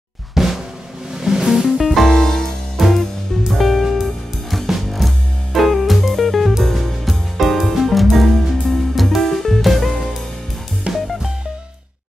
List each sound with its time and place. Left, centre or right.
0.3 s drum: centre
1.1 s music: centre
1.8 s music: centre
2.8 s music: centre
10.9 s music: right